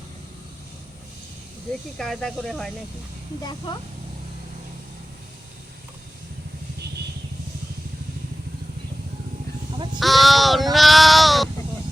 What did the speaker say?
দেখি কায়দা করে হয় নাকি। দেখো।